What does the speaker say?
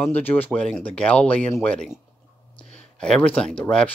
the Jewish wedding, the Galilean wedding. Everything, the rapture.